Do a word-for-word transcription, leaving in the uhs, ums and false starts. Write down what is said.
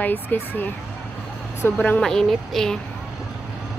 Guys, kasi sobrang mainit eh.